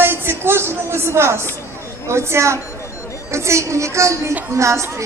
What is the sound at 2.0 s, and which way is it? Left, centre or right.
A woman's voice, right.